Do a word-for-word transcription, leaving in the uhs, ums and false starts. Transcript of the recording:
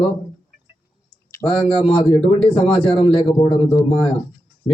భాగంగా మాకు ఎటువంటి సమాచారం లేకపోవడంతో మా.